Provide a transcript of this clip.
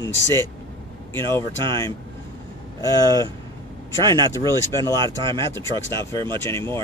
And sit, you know, over time. Trying not to really spend a lot of time at the truck stops very much anymore.